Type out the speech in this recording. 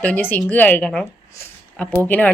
ഇനി സിങ്ക് കഴുകണം. അപ്പോക്കിനാണ്.